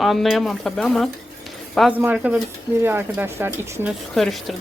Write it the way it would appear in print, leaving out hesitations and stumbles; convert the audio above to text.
Anlayamam tabii ama bazı markaların sütleri arkadaşlar içine su karıştırdım.